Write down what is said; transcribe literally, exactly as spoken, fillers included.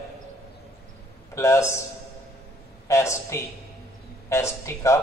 plus S T, S T का।